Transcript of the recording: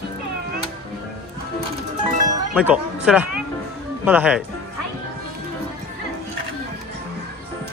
もう一個、ステラ、まだ早い。